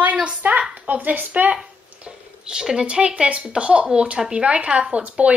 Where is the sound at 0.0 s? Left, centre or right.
Right.